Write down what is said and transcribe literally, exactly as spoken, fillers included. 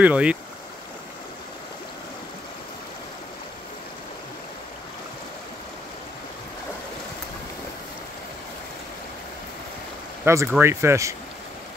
It'll eat. That was a great fish.